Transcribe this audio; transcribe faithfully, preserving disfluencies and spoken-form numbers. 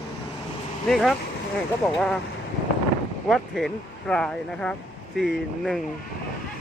นี่ครับเอ่อก็บอกว่า วัดเถนพรายนะครับ สี่หนึ่ง